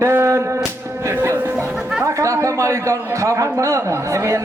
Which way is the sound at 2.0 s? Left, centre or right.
Right.